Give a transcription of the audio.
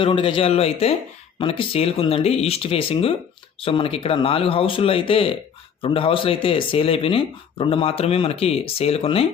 2 గజాల్లో అయితే మనకి సేల్కి ఉందండి, east facing. So మనకి ఇక్కడ 4 హౌసుల్లో అయితే 2 హౌసులు అయితే సేల్ అయిపోయినాయి, 2 మాత్రమే మనకి సేల్కి ఉన్నాయి.